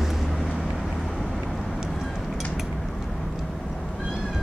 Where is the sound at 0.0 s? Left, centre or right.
Centre.